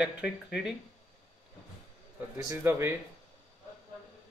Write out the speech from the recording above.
Electric reading. So this is the way.